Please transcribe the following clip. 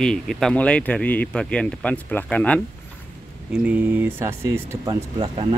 Kita mulai dari bagian depan sebelah kanan. Ini sasis depan sebelah kanan.